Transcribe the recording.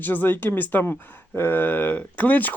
Чи за якимось там Кличко.